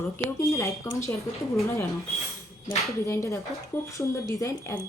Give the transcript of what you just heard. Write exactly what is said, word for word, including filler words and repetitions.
কেউ কিন্তু like, comment, share করতে ভুলো না জানো। দেখো ডিজাইনটা দেখো, খুব সুন্দর ডিজাইন। এক।